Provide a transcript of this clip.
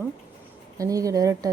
ನಾನೀಗ ಡೈರೆಕ್ಟಾಗಿ.